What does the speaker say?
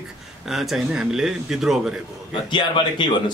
चाहिँ नि हामीले विद्रोह गरेको हो। तिहारबारे केही भन्नु?